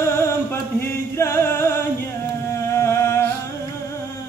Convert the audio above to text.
Tempat hijrahnya.